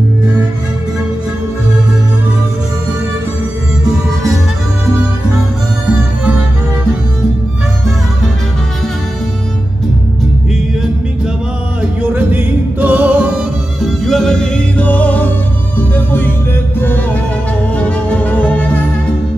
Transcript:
Y en mi caballo retinto yo he venido de muy lejos.